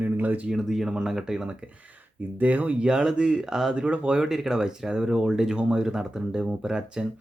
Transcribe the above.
നിങ്ങളത് ചെയ്യണത് ചെയ്യണം, മണ്ണാങ്കട്ട ചെയ്യണമെന്നൊക്കെ. ഇദ്ദേഹം ഇയാളത് അതിലൂടെ പോയോണ്ടിരിക്കണ വായിച്ചിട്ട് അതൊരു old age home അവർ നടത്തുന്നുണ്ട്. മൂപ്പര അച്ഛൻ.